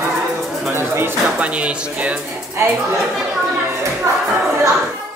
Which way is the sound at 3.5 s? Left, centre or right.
Right.